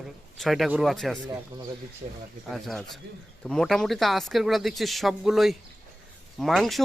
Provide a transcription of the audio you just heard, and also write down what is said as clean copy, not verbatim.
ছয়টা গরু আছে আজকে। আপনাকে দিচ্ছি এখন আর কি। আচ্ছা আচ্ছা, তো মোটামুটি তো আজকের গুলো দেখছি সবগুলোই মাংস।